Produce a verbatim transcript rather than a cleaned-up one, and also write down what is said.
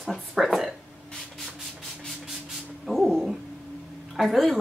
Let's spritz it. Ooh, I really